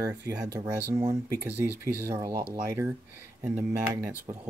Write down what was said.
If you had the resin one, because these pieces are a lot lighter and the magnets would hold.